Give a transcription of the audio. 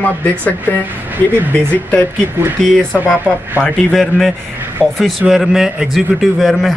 आप देख सकते हैं ये भी बेसिक टाइप की कुर्ती है। ये सब आप पार्टी वेयर में, ऑफिस वेयर में, एग्जीक्यूटिव वेयर में।